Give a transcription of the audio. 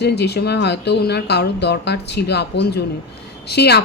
যে সময় হয়তো ওনার কারোর দরকার ছিল আপনজনের, সেই।